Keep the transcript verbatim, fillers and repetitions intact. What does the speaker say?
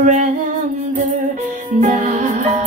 Surrender now.